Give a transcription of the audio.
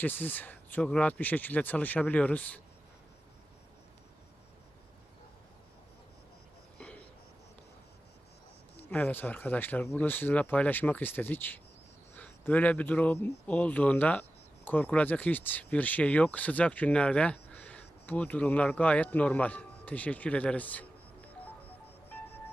Siz çok rahat bir şekilde çalışabiliyoruz. Evet arkadaşlar, bunu sizinle paylaşmak istedik. Böyle bir durum olduğunda korkulacak hiçbir şey yok. Sıcak günlerde bu durumlar gayet normal. Teşekkür ederiz.